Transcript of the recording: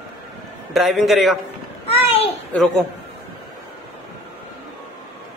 Driving करेगा। रुको।